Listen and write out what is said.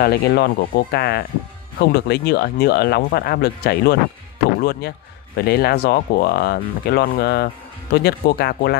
Lấy cái lon của Coca, không được lấy nhựa, nhựa nóng phát áp lực chảy luôn, thủng luôn nhé. Phải lấy lá gió của cái lon tốt nhất Coca-Cola.